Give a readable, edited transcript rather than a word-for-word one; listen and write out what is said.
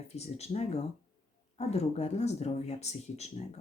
Fizycznego, a druga dla zdrowia psychicznego.